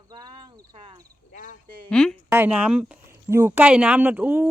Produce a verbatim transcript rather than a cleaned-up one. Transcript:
บ้างค่ะ หืมใต้น้ำอยู่ใกล้น้ำนะอู้